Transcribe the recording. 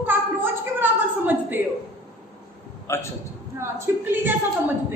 Cockroach के बराबर समझते हो। अच्छा। हाँ, छिपकली जैसा समझते।